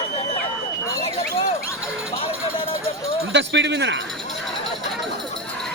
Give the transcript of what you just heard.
ఇంత స్పీడ్ మీదనా?